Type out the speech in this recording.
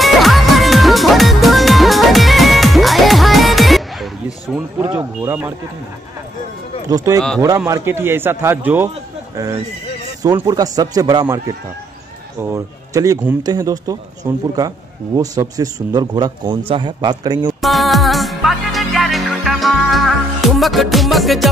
और ये सोनपुर जो घोड़ा मार्केट है ना दोस्तों, एक घोड़ा मार्केट ही ऐसा था जो सोनपुर का सबसे बड़ा मार्केट था। और चलिए घूमते हैं दोस्तों सोनपुर का वो सबसे सुंदर घोड़ा कौन सा है, बात करेंगे। ठुमक ठुमक।